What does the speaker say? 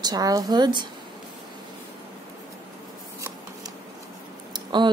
Childhood. All.